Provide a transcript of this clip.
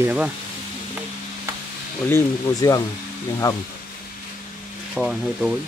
Vâng. Lim của giường, giường hầm. Còn hơi tối.